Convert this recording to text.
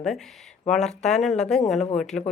വളർത്താനുള്ളത് നിങ്ങൾ വീട്ടിൽ.